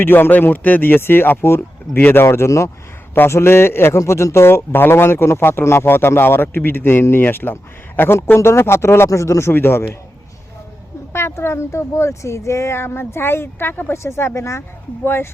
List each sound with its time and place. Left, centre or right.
0.0 s a man's voice: left
11.1 s a man's voice: left